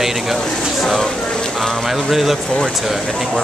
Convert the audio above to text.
To go. So I really look forward to it. I think we're